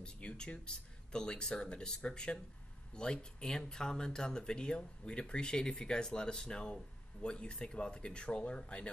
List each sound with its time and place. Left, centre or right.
0.0 s speech: left